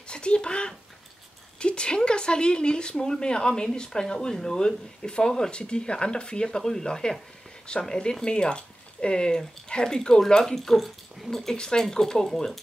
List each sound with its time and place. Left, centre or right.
0.1 s a sound: left
1.6 s speech: left
10.4 s speech: centre